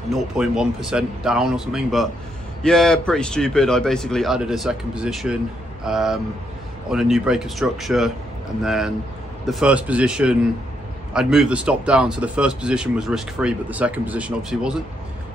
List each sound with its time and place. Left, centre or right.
0.1 s speech: centre